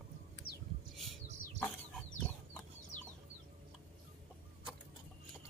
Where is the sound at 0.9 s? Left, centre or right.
Centre.